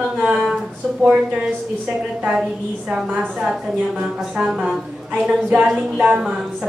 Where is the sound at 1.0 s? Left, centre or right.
Centre.